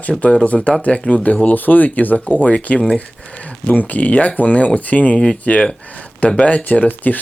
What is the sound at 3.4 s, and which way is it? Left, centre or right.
Speech, left.